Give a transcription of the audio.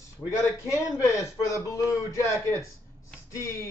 We got a canvas for the Blue Jackets, Steve.